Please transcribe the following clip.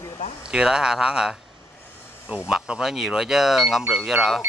Chưa tới 2 tháng hả? Ủa, mặt trong đó nhiều rồi chứ ngâm rượu cho rồi.